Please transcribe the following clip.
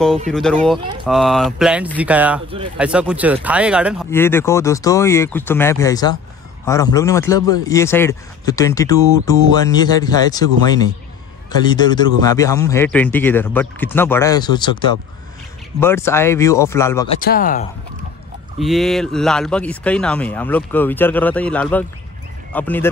फिर उधर वो प्लांट्स दिखाया, ऐसा कुछ था ये गार्डन। ये देखो दोस्तों, ये कुछ तो मैप है ऐसा। और हम लोग ने मतलब ये साइड जो 22, 21 ये साइड शायद से घुमा ही नहीं, खाली इधर उधर घुमा। अभी हम है 20 के इधर, बट कितना बड़ा है सोच सकते हो आप। Bird's eye view of Lalbagh. अच्छा ये लालबाग इसका ही नाम है। हम लोग विचार कर रहा था ये लालबाग अपने इधर।